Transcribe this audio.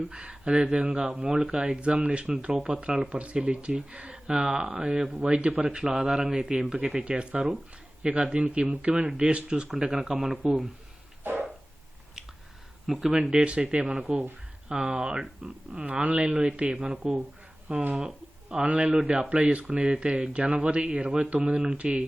అదేవిధంగా మౌలిక ఎగ్జామినేషన్ ధ్రువపత్రాలు పరిశీలించి వైద్య పరీక్షల ఆధారంగా అయితే ఎంపికైతే చేస్తారు. ఇక దీనికి ముఖ్యమైన డేట్స్ చూసుకుంటే కనుక మనకు ముఖ్యమైన డేట్స్ అయితే మనకు ఆన్లైన్లో అయితే మనకు ఆన్లైన్లో అప్లై చేసుకునేది అయితే జనవరి 29 నుంచి.